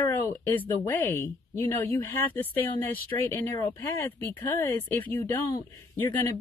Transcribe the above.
Is the way. You know, you have to stay on that straight and narrow path, because if you don't, you're going to